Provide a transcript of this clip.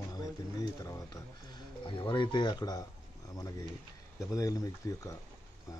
అయితేనే, తర్వాత ఎవరైతే అక్కడ మనకి దెబ్బ తగిలిన వ్యక్తి యొక్క.